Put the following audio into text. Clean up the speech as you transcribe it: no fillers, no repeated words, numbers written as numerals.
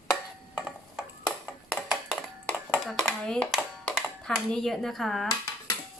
ตะไคร้ ทานเยอะๆนะคะ